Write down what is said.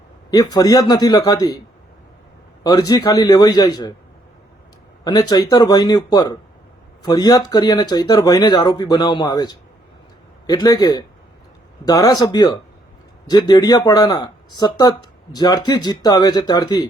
એ ફરિયાદ નથી લખાતી, અરજી ખાલી લેવાઈ જાય છે અને ચૈતરભાઈની ઉપર ફરિયાદ કરી અને ચૈતરભાઈને જ આરોપી બનાવવામાં આવે છે. એટલે કે ધારાસભ્ય જે દેડિયાપાડાના સતત જ્યારથી જીતતા આવે છે ત્યારથી.